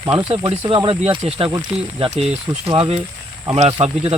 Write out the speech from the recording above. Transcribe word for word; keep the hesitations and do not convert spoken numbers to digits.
মানুষের পরিষেবা আমরা দেওয়ার চেষ্টা করছি, যাতে সুষ্ঠুভাবে আমরা সব কিছু।